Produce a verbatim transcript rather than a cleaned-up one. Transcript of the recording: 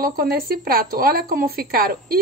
Colocou nesse prato. Olha como ficaram.